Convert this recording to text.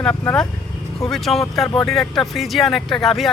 আপনারা, খুবই চমৎকার বডির একটা ফ্রিজিয়ান একটা গাভী।